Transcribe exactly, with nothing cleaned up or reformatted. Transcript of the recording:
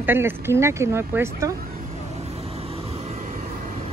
En la esquina que no he puesto.